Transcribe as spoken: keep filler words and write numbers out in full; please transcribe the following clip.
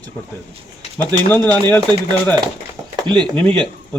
ಕೊಡ್ತಾ ಇದ್ದೀನಿ. ಮತ್ತು ಇನ್ನೊಂದು ನಾನು ಹೇಳ್ತಾ ಇದ್ದಿದ್ದಂದರೆ, ಇಲ್ಲಿ ನಿಮಗೆ.